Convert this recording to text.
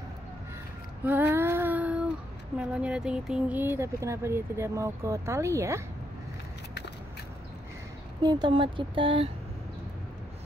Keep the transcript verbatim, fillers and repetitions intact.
Wow, melonnya udah tinggi-tinggi, tapi kenapa dia tidak mau ke tali ya? Ini tomat kita.